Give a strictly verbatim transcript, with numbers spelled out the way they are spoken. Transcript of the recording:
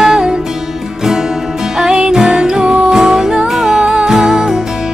Ay nalunod.